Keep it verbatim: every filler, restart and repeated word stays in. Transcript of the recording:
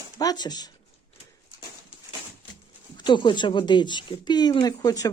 Бачиш? Хто хоче водички? Півник хоче.